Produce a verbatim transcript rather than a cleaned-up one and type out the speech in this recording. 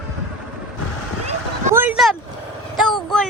Golden तो golden.